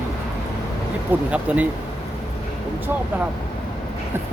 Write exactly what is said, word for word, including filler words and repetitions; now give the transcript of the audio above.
ญี่ปุ่นครับตัวนี้ ผมชอบนะครับ